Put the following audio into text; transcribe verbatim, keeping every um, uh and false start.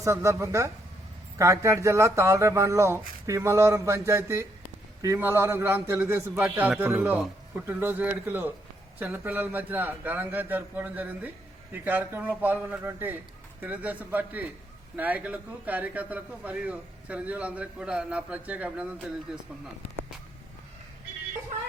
సందర్భంగా కాకినాడ జిల్లా తాళ్ళరేవు మండలం పి.మల్లవరం పంచాయతీ పి.మల్లవరం గ్రామ తెలుగుదేశం పార్టీ ఆధ్వర్యంలో పుట్టినరోజు వేడుకలు చిన్నపిల్లల మధ్యన ఘనంగా జరుపుకోవడం జరిగింది. ఈ కార్యక్రమంలో పాల్గొన్నటువంటి తెలుగుదేశం పార్టీ నాయకులకు, కార్యకర్తలకు మరియు చిరంజీవులందరికీ కూడా నా ప్రత్యేక అభినందనలు తెలియజేసుకుంటున్నాను.